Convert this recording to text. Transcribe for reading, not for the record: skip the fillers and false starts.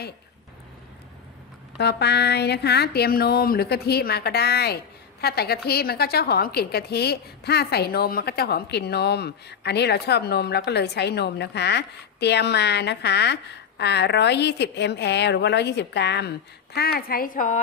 ต่อไปนะคะ เตรียมนมหรือกะทิมาก็ได้ ถ้าใส่กะทิมันก็จะหอมกลิ่นกะทิ ถ้าใส่นมมันก็จะหอมกลิ่นนม อันนี้เราชอบนมเราก็เลยใช้นมนะคะ เตรียมมานะคะ120 ml หรือว่า 120 กรัม ถ้าใช้ช้อน